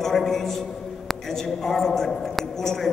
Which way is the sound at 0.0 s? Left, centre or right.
Centre.